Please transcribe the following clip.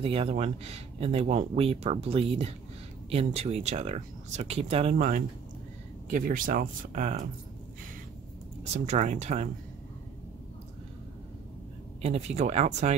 The other one, and they won't weep or bleed into each other. So keep that in mind. Give yourself some drying time. And if you go outside,